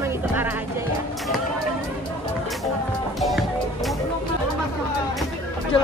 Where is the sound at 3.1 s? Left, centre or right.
Centre.